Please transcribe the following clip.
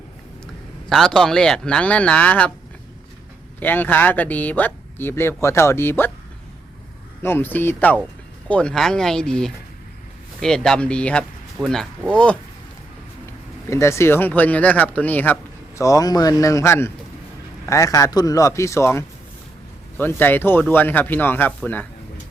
สาวทองแรกหนังหนาๆครับ แข้งขาก็ดีเบิดจีบเล็บขอเท่าดีเบิด นมซีเต้าโค่นหางไงดี เพศดำดีครับคุณน่ะ โอ้ เป็นแต่ซื้อของเพิ่นอยู่นะครับ ตัวนี้ครับ21,000ขายขาดทุนรอบที่สอง สนใจโทรด่วนครับพี่น้องครับคุณนะ